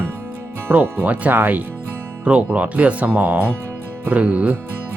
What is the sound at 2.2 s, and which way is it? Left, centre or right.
Speech, right.